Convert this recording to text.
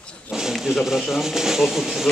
Następnie zapraszam posłów.